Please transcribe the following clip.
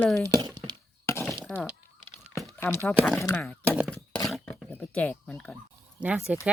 เลย ก็ ทำข้าวผัดให้หมากิน เดี๋ยวไปแจกมันก่อนนะเสร็จแค่